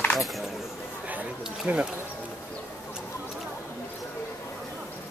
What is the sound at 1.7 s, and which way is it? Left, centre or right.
Speech, right.